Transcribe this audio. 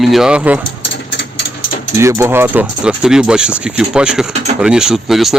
Міні-агро. Є багато тракторів, бачите, скільки в пачках. Раніше тут навісне.